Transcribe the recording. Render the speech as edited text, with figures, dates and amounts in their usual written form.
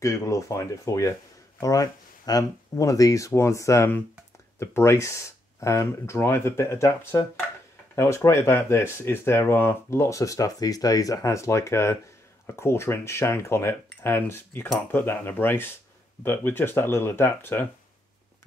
Google will find it for you. All right, one of these was the brace driver bit adapter. Now what's great about this is there are lots of stuff these days that has like a quarter-inch shank on it, and you can't put that in a brace, but with just that little adapter,